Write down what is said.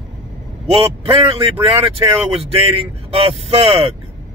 Well, apparently Breonna Taylor was dating a thug.